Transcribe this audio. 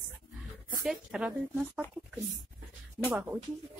Опять радует нас покупками. Новогодними.